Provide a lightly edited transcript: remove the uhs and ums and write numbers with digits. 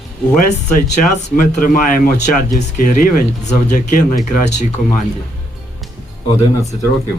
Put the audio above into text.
Увесь цей час ми тримаємо чадівський рівень завдяки найкращій команді. 11 років.